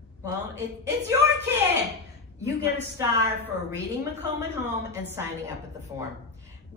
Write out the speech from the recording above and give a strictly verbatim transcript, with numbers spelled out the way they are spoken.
Well, it, it's your kid! You get a star for reading Macomb at Home and signing up at the form.